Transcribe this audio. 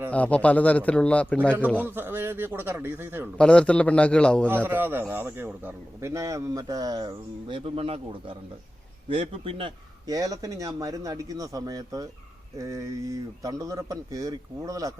അപ്പോൾ പലതരത്തിലുള്ള പിണ്ണാക്കുകളാണ്. 2-3 വേദിയെ കൊടുക്കാറുണ്ട്. ഈ സൈസേ ഉള്ളൂ. പലതരത്തിലുള്ള പിണ്ണാക്കുകളാവും അതിനകത്ത്. അതെ അതെ, അതൊക്കെ കൊടുക്കാറുള്ളൂ. പിന്നെ മറ്റേ വേപ്പും പിണ്ണാക്ക് കൊടുക്കാറുണ്ട്. വേപ്പ് പിന്നെ ഏലത്തിന് ഞാൻ മരുന്നടിക്കുന്ന സമയത്ത് ഈ തണ്ടുതുരപ്പൻ കയറി കൂടുതൽ.